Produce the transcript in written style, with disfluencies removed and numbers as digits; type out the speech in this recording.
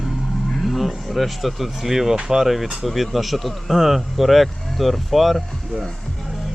Ну, решта тут зліва фари, відповідно. Що тут? Коректор фар. Да.